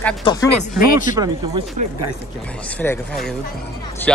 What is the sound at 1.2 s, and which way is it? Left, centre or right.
Speech, centre.